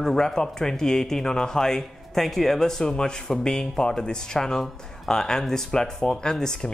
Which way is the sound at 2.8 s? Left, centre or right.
Centre.